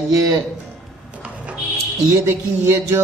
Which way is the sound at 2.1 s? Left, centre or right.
Right.